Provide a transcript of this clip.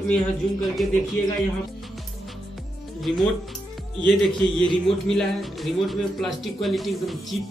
में यहाँ जूम करके देखिएगा, यहाँ रिमोट, ये देखिए ये रिमोट मिला है। रिमोट में प्लास्टिक क्वालिटी एकदम चीप।